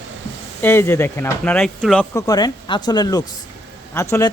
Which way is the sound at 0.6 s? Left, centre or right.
Centre.